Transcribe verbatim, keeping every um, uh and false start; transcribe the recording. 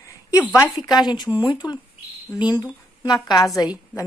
E vai ficar, gente, muito lindo na casa aí da